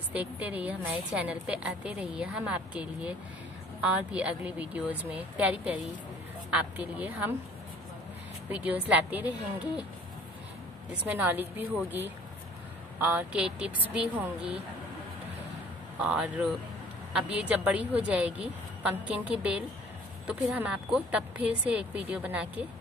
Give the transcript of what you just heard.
देखते रहिए, हमारे चैनल पे आते रहिए। हम आपके लिए और भी अगली वीडियोस में प्यारी प्यारी आपके लिए हम वीडियोस लाते रहेंगे, जिसमें नॉलेज भी होगी और के टिप्स भी होंगी। और अब ये जब बड़ी हो जाएगी पंपकिन की बेल, तो फिर हम आपको तब फिर से एक वीडियो बना के।